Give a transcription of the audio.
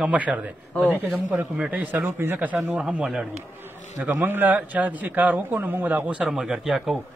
مشر دی. په دې کې زموږ پر کمیټۍ څلور پنځه کسان نور هم ولاړ دي. نو که موږ له چا داسې کار وکړو، نو موږ د هغو سره ملګرتیا کوو.